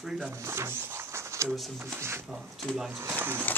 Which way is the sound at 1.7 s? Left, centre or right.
Right.